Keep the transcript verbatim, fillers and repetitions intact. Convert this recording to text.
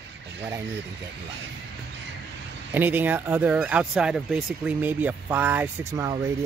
of what I need and get in life. Anything other outside of basically maybe a five, six mile radius.